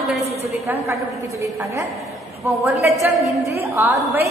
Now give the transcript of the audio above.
சொல்லியிருக்காங்க, கண்டுபிடிக்க சொல்லியிருக்காங்க. அப்போ 1,00,000 இன்று 6 பை.